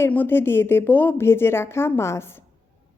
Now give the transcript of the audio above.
এর মধ্যে দিয়ে দেব ভেজে রাখা মাছ।